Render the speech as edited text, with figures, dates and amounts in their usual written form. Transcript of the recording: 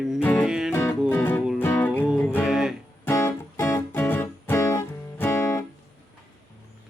Mien ku lo ve.